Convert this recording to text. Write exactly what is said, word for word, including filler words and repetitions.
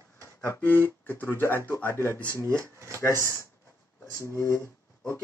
Tapi keterujaan tu adalah di sini ya, guys. Kat sini.